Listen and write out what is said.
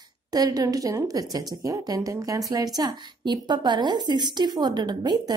32 into 10 பிரிச்சாச்சு. ஓகேவா? 10 10 cancel ஆயிடுச்சா? இப்போ பாருங்கள், 64 டிவைட் பை.